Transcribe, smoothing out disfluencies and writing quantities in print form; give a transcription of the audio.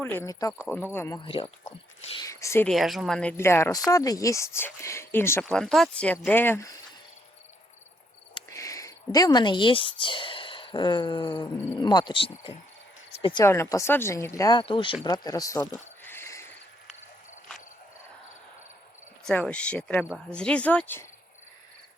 І так оновимо грядку. Сирія ж у мене для розсади, є інша плантація, де в мене є маточники, спеціально посаджені для того, щоб брати розсаду. Це ось ще треба зрізати.